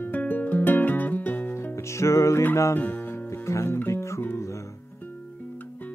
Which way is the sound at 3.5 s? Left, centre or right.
Left.